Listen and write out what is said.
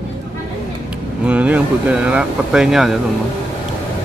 Ini yang bikin enak petenya ya teman-teman.